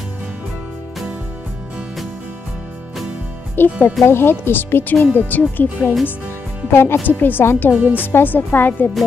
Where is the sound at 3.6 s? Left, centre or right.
Left.